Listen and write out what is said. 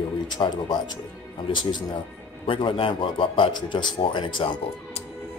Rechargeable battery. I'm just using a regular 9-volt battery just for an example.